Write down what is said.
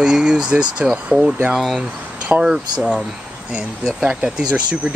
You use this to hold down tarps, and the fact that these are super